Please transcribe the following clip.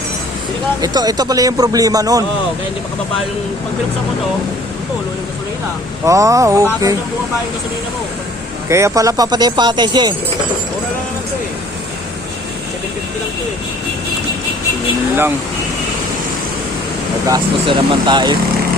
Ito pala yung problema noon. Oo, kaya hindi makababa yung pag binuksan mo to, tulo yung gasolina. Ah, okay. Mabagal yung bumaba yung gasolina mo. Kaya pala papatay-patay siya eh. Mura lang naman to eh. 750 lang to eh. Yun lang. Nagastos na naman tayo.